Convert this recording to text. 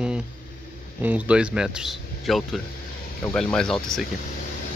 Uns 2 metros de altura. É o galho mais alto esse aqui.